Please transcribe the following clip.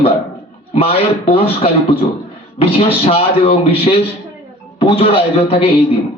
মায়ের পৌষ কালী পুজো, বিশেষ সাজ এবং বিশেষ পুজোর আয়োজন থাকে এই দিন।